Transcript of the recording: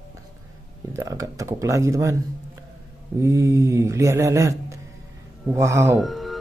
Kita agak tekuk lagi teman. Wih, lihat, lihat, lihat. Wow.